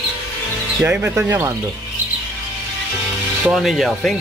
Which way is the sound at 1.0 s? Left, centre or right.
Right.